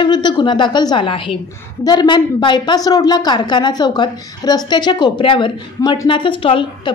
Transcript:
विरुद्ध गुन्हा दाखल झाला आहे. दरम्यान बायपास रोडला कारखाना चौकात रस्त्याच्या कोपऱ्यावर मटणाचा स्टॉल.